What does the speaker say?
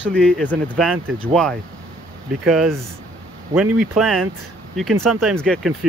Actually is an advantage. Why? Because when we plant, you can sometimes get confused.